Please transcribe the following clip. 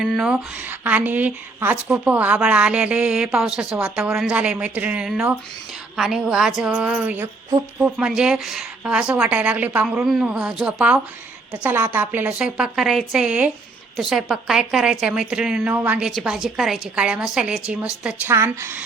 आणि आज खूप आभाळ आलेले आहे, पावसाचं वातावरण झालं आहे मैत्रिणींनो. आणि आज एक खूप खूप म्हणजे असं वाटायला लागले पांघरून झोपाव. तर चला, आता आपल्याला स्वयंपाक करायचा आहे. तर स्वयंपाक काय करायचा आहे मैत्रिणींनो? वांग्याची भाजी करायची काळ्या मसाल्याची, मस्त छान.